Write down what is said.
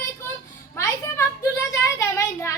Alaikum. Myself Abdullah Zahid. Am I